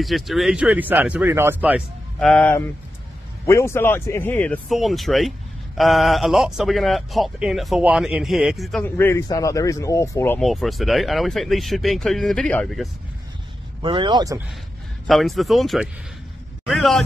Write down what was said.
It's really sad. It's a really nice place. We also liked it in here, the Thorn Tree, a lot. So we're going to pop in for one in here because it doesn't really sound like there is an awful lot more for us to do. And we think these should be included in the video because we really liked them. So into the Thorn Tree. Really liked